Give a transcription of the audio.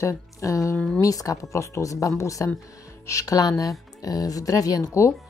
Miska po prostu z bambusem szklane w drewienku.